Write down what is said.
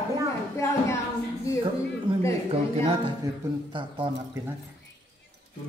Goux deix naaiv daaih bun dauh dorn bieqc naaiv.